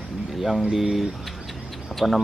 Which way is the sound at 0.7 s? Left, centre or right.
Centre.